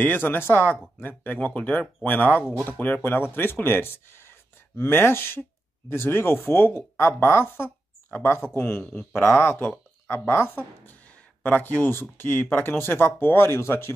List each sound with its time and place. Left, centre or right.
0.0 s speech: left
10.9 s a sound: left
11.9 s speech: left